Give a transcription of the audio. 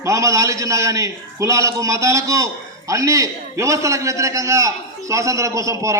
మహమ్మద్ అలీ జిన్నా కానీ కులాలకు, మతాలకు, అన్ని వ్యవస్థలకు వ్యతిరేకంగా స్వాతంత్రం కోసం పోరాడారు.